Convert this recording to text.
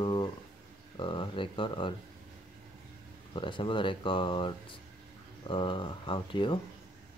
Record or, for example, record audio.